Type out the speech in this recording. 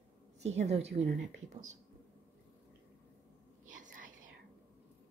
Say hello to internet peoples. Yes, hi there.